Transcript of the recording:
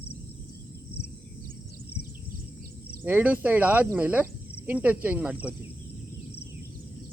ಎರಡು ಸೈಡ್ ಆದಮೇಲೆ ಇಂಟರ್ಚೇಂಜ್ ಮಾಡ್ಕೋತೀವಿ.